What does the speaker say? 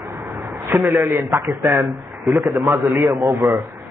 Similarly, in Pakistan, you look at the mausoleum over